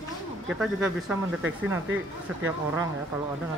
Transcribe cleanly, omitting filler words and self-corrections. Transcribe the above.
Kita juga bisa mendeteksi nanti setiap orang ya, kalau ada.